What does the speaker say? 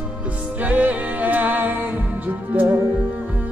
The stranger does.